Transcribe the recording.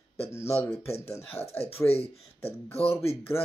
but not repentant heart. I pray that God will grant